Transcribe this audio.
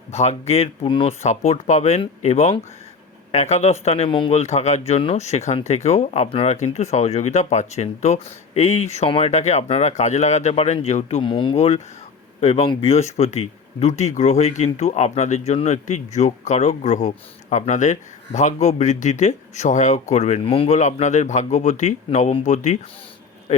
ভাগ্যের পূর্ণ সাপোর্ট পাবেন এবং একাদশ স্থানে মঙ্গল থাকার জন্য সেখান থেকেও আপনারা কিন্তু সহযোগিতা পাচ্ছেন। তো এই সময়টাকে আপনারা কাজে লাগাতে পারেন, যেহেতু মঙ্গল এবং বৃহস্পতি দুটি গ্রহই কিন্তু আপনাদের জন্য একটি যোগকারক গ্রহ, আপনাদের ভাগ্য বৃদ্ধিতে সহায়ক করবেন। মঙ্গল আপনাদের ভাগ্যপতি, নবমপতি।